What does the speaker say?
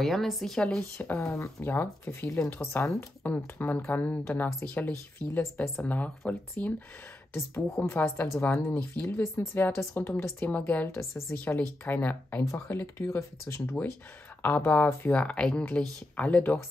Ist sicherlich ja, für viele interessant und man kann danach sicherlich vieles besser nachvollziehen. Das Buch umfasst also wahnsinnig viel Wissenswertes rund um das Thema Geld. Es ist sicherlich keine einfache Lektüre für zwischendurch, aber für eigentlich alle doch